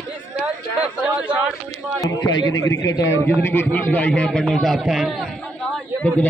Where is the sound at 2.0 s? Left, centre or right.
Left.